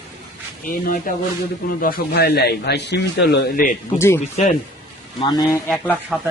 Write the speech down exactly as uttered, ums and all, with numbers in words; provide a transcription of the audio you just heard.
এই নয়টা গরু যদি কোনো দর্শক ভাই নেয় ভাই, সীমিত রেট, বুঝছেন, মানে এক লাখ সাতাশ।